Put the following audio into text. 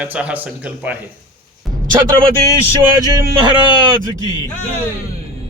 हा संकल्प आहे. छत्रपती शिवाजी महाराज की.